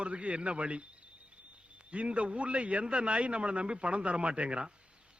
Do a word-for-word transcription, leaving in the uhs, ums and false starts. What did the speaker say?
போறதுக்கு என்ன வழி? இந்த ஊர்ல எந்த நாயும் நம்மளை நம்பி பணம் தர மாட்டேங்கிறான்.